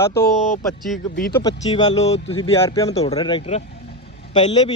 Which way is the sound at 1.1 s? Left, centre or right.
Left.